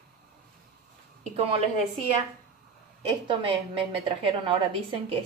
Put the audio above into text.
Y como les decía, esto me trajeron ahora, dicen que